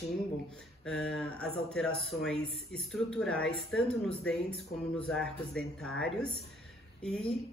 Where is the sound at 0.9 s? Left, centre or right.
Centre.